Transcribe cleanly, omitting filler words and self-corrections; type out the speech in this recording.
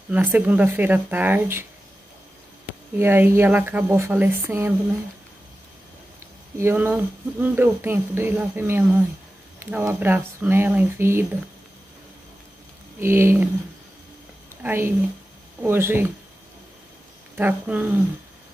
Na segunda-feira à tarde. E aí ela acabou falecendo, né? E eu não deu tempo de ir lá ver minha mãe, dar um abraço nela em vida. E aí hoje tá com